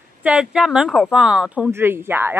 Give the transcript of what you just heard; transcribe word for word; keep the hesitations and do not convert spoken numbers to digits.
在家门口放通知一下。然。